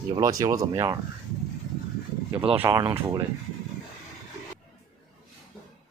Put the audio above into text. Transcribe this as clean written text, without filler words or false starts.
也不知道结果怎么样，也不知道啥时候能出来。